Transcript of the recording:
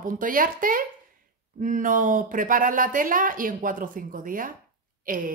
Punto y Arte, nos preparan la tela y en 4 o 5 días.